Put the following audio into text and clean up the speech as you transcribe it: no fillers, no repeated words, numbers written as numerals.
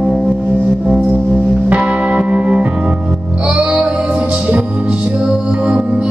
Oh, if you change your